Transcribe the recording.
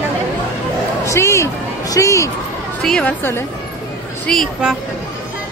ஸ்ரீ ஸ்ரீ ஸ்ரீயை வர சொல்லு. ஸ்ரீ வா.